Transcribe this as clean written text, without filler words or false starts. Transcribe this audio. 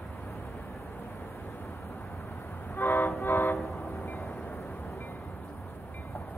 (no speech)